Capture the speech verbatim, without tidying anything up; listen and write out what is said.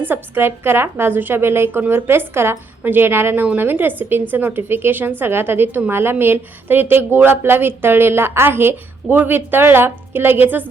Subscribe करा, बाजूच्या bell आयकॉनवर प्रेस करा, म्हणजे येणाऱ्या नवनवीन रेसिपींचं नोटिफिकेशन सगळ्यात आधी तुम्हाला मिळेल. तर इथे गूळ आपला वितळलेला आहे. गूळ वितळला की लगेचच.